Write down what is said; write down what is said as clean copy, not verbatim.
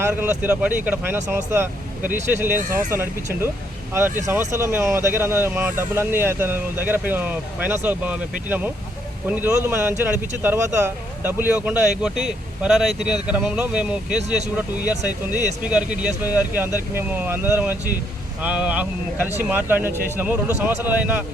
నాగర్కర్నూలులో స్థిరపడి ఇక్కడ ఫైనాన్స్ సంస్థ, ఒక రిజిస్ట్రేషన్ లేని సంస్థ నడిపించిండు. అటు సంస్థలో మేము దగ్గర మా డబ్బులన్నీ అతని దగ్గర ఫైనాన్స్లో మేము పెట్టినాము. కొన్ని రోజులు మనం మంచిగా నడిపించి తర్వాత డబ్బులు ఇవ్వకుండా ఎగ్గొట్టి పరారై తిరిగిన క్రమంలో మేము కేసు చేసి కూడా 2 ఇయర్స్ అవుతుంది. ఎస్పీ గారికి, డిఎస్పీ గారికి అందరికీ మేము అందరం వచ్చి కలిసి మాట్లాడిన చేసినాము. 2 సంవత్సరాలైనా.